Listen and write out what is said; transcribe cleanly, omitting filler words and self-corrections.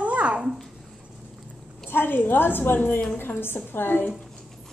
Hello. Teddy loves when Liam comes to play.